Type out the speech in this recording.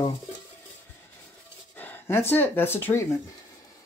That's it. That's the treatment.